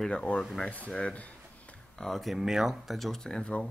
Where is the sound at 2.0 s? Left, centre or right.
Centre.